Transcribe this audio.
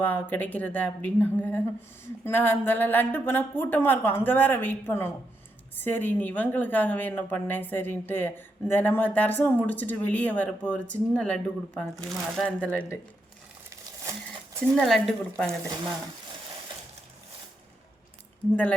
கிடைக்கிறத அப்படின்னாங்க. நான் அந்த லட்டு போனால் கூட்டமாக இருக்கும், அங்கே வேறு வெயிட் பண்ணணும். சரி நீ இவங்களுக்காகவே என்ன பண்ணேன் சரின்ட்டு இந்த நம்ம தரிசனம் முடிச்சுட்டு வெளியே வரப்போ ஒரு சின்ன லட்டு கொடுப்பாங்க தெரியுமா? அதான் இந்த லட்டு, சின்ன லட்டு கொடுப்பாங்க தெரியுமா? இந்த.